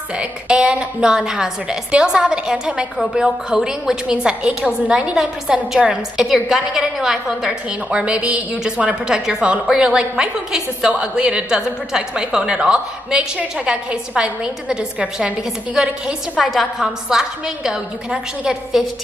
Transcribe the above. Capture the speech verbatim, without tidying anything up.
And non-hazardous. They also have an antimicrobial coating, which means that it kills ninety-nine percent of germs. If you're gonna get a new iPhone thirteen, or maybe you just wanna protect your phone, or you're like, my phone case is so ugly and it doesn't protect my phone at all, make sure to check out Casetify, linked in the description, because if you go to casetify dot com slash mango, you can actually get fifteen